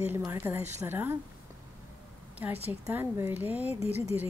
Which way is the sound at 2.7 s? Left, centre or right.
Centre.